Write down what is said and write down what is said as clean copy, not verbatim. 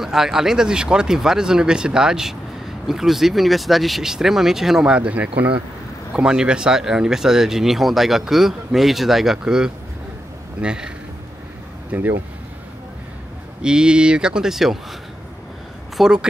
Além das escolas, tem várias universidades, inclusive universidades extremamente renomadas, né? Como a Universidade de Nihon Daigaku, Meiji Daigaku, né? Entendeu? E o que aconteceu? Foram